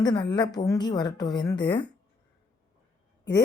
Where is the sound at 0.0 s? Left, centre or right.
Centre.